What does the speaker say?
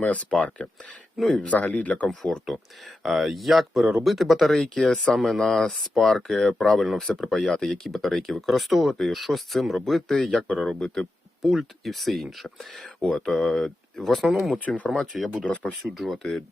Спарки. Ну і взагалі для комфорту. Як переробити батарейки саме на спарки, правильно все припаяти, які батарейки використовувати, що з цим робити, як переробити пульт і все інше. От, в основному цю інформацію я буду розповсюджувати.